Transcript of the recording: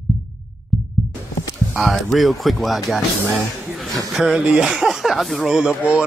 All right, real quick while I got you, man. Currently, I just rolled up all.